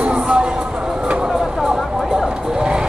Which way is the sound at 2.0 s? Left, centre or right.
Centre.